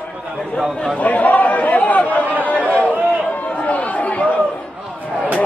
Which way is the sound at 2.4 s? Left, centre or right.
Left.